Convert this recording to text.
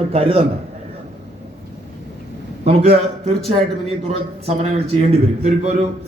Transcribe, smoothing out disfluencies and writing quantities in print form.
കരുതണ്ട. നമുക്ക് തീർച്ചയായിട്ടും ഇനിയും തുടർ സമരങ്ങൾ ചെയ്യേണ്ടി വരും. ഇതിപ്പോ ഒരു